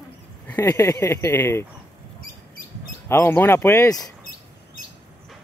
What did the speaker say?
Vamos, mona, pues.